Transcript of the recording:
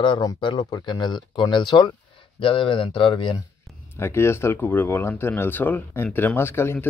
A romperlo porque con el sol ya debe de entrar bien. Aquí ya está el cubrevolante en el sol. Entre más caliente